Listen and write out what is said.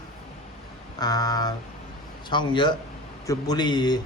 ช่องเยอะจุดบุหรี่